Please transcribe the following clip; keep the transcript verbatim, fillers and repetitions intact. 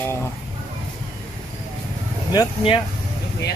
Nước mía. Nước mía.